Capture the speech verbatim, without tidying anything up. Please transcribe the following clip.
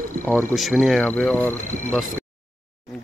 और कुछ भी नहीं है यहाँ पे। और बस।